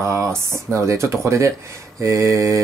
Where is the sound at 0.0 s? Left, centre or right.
Right.